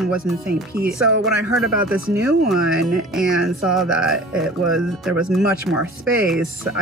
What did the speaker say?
Was in St. Pete. So when I heard about this new one and saw that there was much more space,